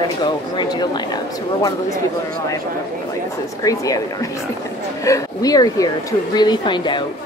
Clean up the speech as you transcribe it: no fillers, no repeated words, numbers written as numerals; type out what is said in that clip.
Gonna go, we're gonna do the lineup. So we're one of those people that are live, we're like, this is crazy, I don't understand. We are here to really find out.